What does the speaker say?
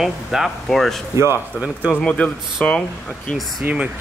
Da Porsche. E ó, tá vendo que tem uns modelos de som aqui em cima.